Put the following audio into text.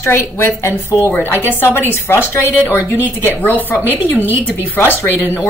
Straight with and forward. I guess somebody's frustrated, or you need to get real maybe you need to be frustrated in order.